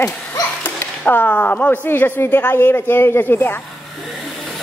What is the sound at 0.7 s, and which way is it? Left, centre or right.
Speech, left.